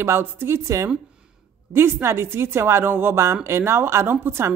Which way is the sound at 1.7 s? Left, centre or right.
Right.